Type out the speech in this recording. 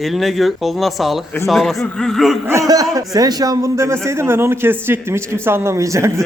Eline koluna sağlık. Sağ olasın. Sen şu an bunu demeseydin ben onu kesecektim. Hiç kimse anlamayacaktı.